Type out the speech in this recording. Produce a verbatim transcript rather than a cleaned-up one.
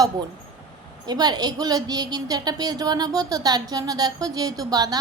লবণ। এবার এগুলো দিয়ে কিন্তু একটা পেস্ট বানাবো। তো তার জন্য দেখো, যেহেতু বাদাম।